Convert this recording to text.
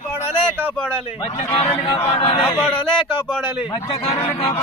కాపాడాలి, కాపాడాలి, కాపాడాలి, కాపాడాలి.